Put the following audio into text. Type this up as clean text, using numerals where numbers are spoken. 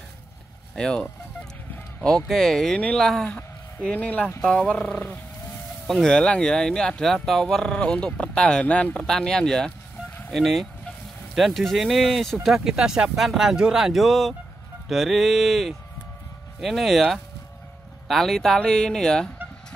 Ayo. Oke, inilah tower penghalang ya. Ini adalah tower untuk pertahanan pertanian ya. Ini. Dan di sini sudah kita siapkan ranjau-ranjau dari ini ya. Tali-tali ini ya.